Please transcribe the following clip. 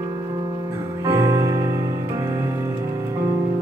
너에게.